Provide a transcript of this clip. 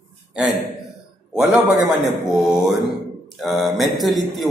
Kan? Walau bagaimanapun, mentaliti.